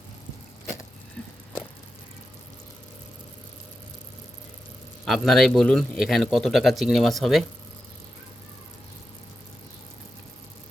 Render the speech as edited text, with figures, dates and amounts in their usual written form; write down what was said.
আপনারাই বলুন এখানে কত টাকা চিংড়ি মাছ হবে।